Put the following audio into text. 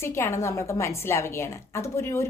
ആണെന്ന് നമ്മൾക്ക് മനസ്സിലാവുകയാണ്. അതുപോലെ ഒരു